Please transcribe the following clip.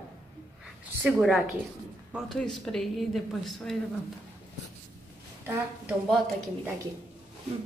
Deixa eu segurar aqui. Bota o spray e depois tu vai levantar. Tá? Então bota aqui, me dá aqui.